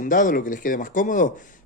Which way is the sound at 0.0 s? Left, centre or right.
Left.